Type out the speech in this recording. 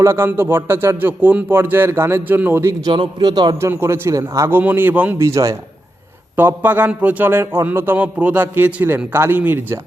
কমলাকান্ত ভট্টাচার্য কোন পর্যায়ের গানের জন্য অধিক জনপ্রিয়তা অর্জন করেছিলেন? আগমনী এবং বিজয়া। টপ্পা গান প্রচলের অন্যতম প্রধা কে ছিলেন? কালী মির্জা।